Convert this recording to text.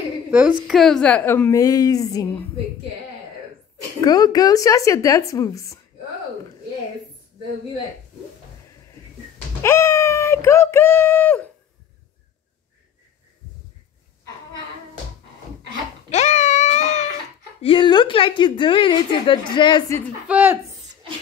Those curves are amazing. The curves. Go, go, show us your dance moves. Oh, yes. They'll be like, Hey, go, go. Yeah. You look like you're doing it in the dress. It fits.